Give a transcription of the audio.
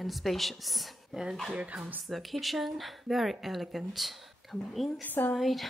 and spacious. And here comes the kitchen, very elegant. Coming inside.